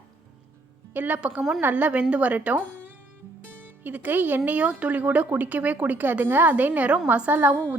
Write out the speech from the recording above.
எல்லா பக்கமும் நல்லா வெந்து வரட்டும். இதுக்கு எண்ணெயும் துளி கூட குடிக்கவே குடிக்காதுங்க. அதே நேரம் மசாலாவும்.